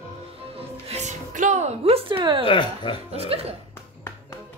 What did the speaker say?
Klaar, hoesten. Dat is goed.